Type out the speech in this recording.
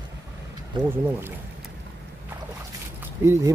복어 존나 많네. 이리.